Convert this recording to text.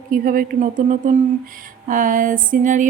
কীভাবে একটু নতুন নতুন সিনারি।